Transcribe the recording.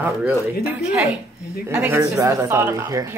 Not really. You did good. You did good. I think it's just the thought about it. Here.